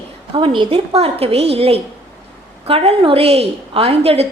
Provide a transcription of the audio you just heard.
அவன் எதிர்பார்க்கவே இல்லை. கடல் நுரையை ஆய்ந்தெடுத்த.